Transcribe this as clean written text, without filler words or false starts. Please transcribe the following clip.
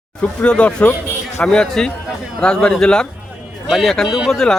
সুপ্রিয় দর্শক, আমি আছি রাজবাড়ী জেলার বালিয়াকান্দি উপজেলার।